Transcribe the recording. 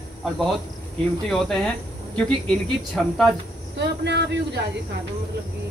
और बहुत कीमती होते हैं, क्योंकि इनकी क्षमता तो अपने आप ही उग जाएगी खाद, मतलब कि।